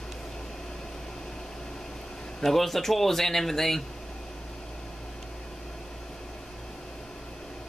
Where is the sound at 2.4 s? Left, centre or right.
Centre.